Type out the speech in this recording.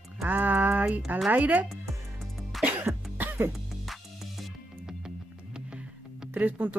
Ahí, al aire. 3 puntos.